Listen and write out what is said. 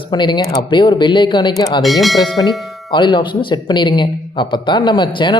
பண்ணிடுங்க. அப்படியே ஒரு பெல் ஐக்கானைக்கும் அதையும் ப்ரெஸ் பண்ணி ஆல் ஆப்ஷனும் செட் பண்ணிடுங்க. அப்போ தான் நம்ம சேனல்.